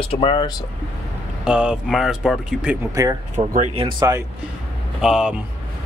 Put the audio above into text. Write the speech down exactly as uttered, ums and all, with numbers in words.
Mister Myers of Myers Barbecue Pit and Repair for great insight. Um,